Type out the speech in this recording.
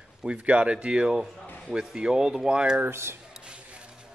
We've got to deal with the old wires.